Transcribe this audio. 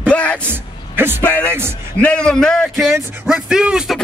Blacks, Hispanics, Native Americans refuse to